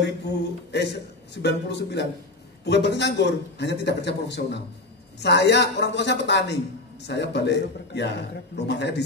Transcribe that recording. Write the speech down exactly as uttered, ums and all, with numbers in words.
Ribu eh sembilan puluh sembilan bukan berarti nganggur, hanya tidak kerja profesional. Saya, orang tua saya petani. Saya balik ya, rumah saya di.